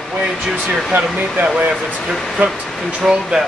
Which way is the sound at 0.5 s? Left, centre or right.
Centre.